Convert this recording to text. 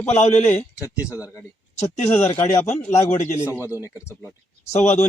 लावलेले. 36,000 गाडी. 36,000 काडी आपण लागवड केलेली. 2.25 एकरचा प्लॉट. 2.25.